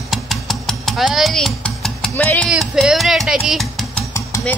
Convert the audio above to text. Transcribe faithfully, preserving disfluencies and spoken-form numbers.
अरे मेरी फेवरेट है जी।